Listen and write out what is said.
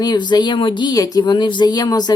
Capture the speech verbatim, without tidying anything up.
Взаємодіять і вони взаємозалежні.